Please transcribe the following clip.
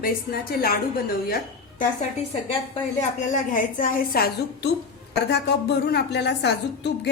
बेसनाचे लाडू बनवूयात. त्यासाठी सगळ्यात पहिले आपल्याला घ्यायचं आहे साजूक तूप. अर्धा कप भरून आपल्याला साजूक तूप.